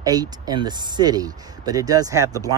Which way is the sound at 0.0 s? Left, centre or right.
Centre.